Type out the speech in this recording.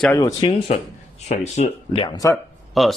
加入清水，水是2份。